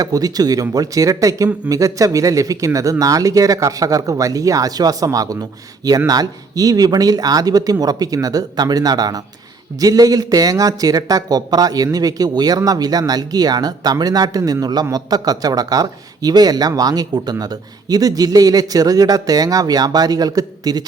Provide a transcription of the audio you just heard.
കുതിച്ചുയരുമ്പോൾ ചിരട്ടയ്ക്കും മികച്ച വില ലഭിക്കുന്നത് നാളികേര കർഷകർക്ക് വലിയ ആശ്വാസമാകുന്നു. എന്നാൽ ഈ വിപണിയിൽ ആധിപത്യം ഉറപ്പിക്കുന്നത് തമിഴ്നാടാണ്. ജില്ലയിൽ തേങ്ങ, ചിരട്ട, കൊപ്ര എന്നിവയ്ക്ക് ഉയർന്ന വില നൽകിയാണ് തമിഴ്നാട്ടിൽ നിന്നുള്ള മൊത്ത കച്ചവടക്കാർ ഇവയെല്ലാം വാങ്ങിക്കൂട്ടുന്നത്. ഇത് ജില്ലയിലെ ചെറുകിട തേങ്ങാ വ്യാപാരികൾക്ക്.